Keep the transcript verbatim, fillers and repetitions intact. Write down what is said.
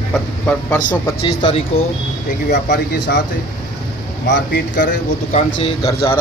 पर, परसों पच्चीस तारीख को एक व्यापारी के साथ मारपीट कर वो दुकान से घर जा रहा।